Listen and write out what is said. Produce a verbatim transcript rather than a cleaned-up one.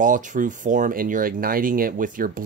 Raw true form and you're igniting it with your